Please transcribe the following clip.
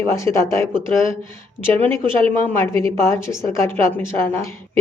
નિવાસી દાતાએ પુત્ર જન્મની ખુશાલીમાં માંડવીની 5 સરકારી પ્રાથમિક શાળાના.